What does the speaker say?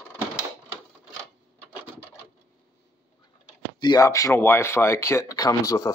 The optional Wi-Fi kit comes with a